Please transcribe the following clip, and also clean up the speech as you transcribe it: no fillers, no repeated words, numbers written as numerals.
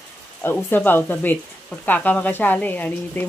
उसळपावचा बेत. पण काका मगाशी आले आणि ते.